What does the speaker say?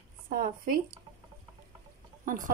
صافي.